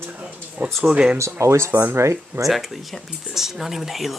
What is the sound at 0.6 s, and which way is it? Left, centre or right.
Speech, right.